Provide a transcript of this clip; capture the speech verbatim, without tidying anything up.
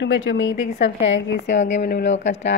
बच्चों, उम्मीद है कि सब खैर से होंगे। मैंने व्लॉग का स्टार्ट।